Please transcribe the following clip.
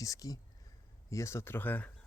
Jest to trochę